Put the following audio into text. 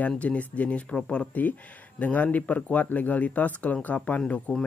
Jenis-jenis properti dengan diperkuat legalitas kelengkapan dokumen.